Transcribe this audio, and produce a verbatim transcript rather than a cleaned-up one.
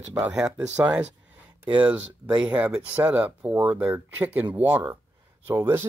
It's about half this size, is they have it set up for their chicken water. So this